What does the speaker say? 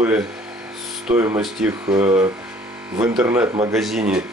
Стоимость их в интернет-магазине.